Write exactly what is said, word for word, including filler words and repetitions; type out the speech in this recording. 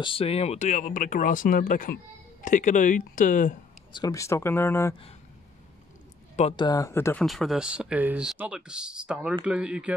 See, and we do have a bit of grass in there, but I can't take it out. Uh, it's gonna be stuck in there now. But uh, the difference for this is not like the standard glue that you get.